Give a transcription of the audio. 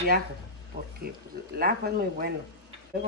De ajo, porque pues, el ajo es muy bueno. Luego